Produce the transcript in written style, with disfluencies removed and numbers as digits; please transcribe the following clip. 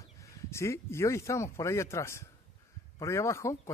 ¿Sí? Y hoy estamos por ahí atrás, por ahí abajo.